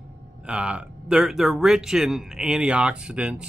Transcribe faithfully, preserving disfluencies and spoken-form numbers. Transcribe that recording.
Uh, they're, they're rich in antioxidants.